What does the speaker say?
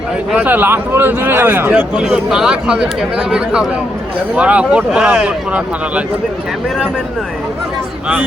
কোথায় লাস্ট বলে নেমে যাবে কেন? তারা খাবে, ক্যামেরাম্যান খাবে। পড়া কোট পরা, কোট পরা, ঠান্ডা লাগছে। ক্যামেরাম্যান নয়। না।